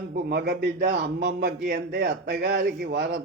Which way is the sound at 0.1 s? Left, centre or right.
Right.